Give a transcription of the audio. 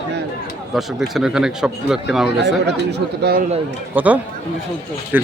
দর্শক দেখছেন, ওখানে সবগুলো কেনা হয়ে গেছে। 370 টাকা লাগবে। কত? 370।